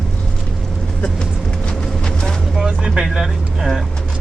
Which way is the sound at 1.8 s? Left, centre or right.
Centre.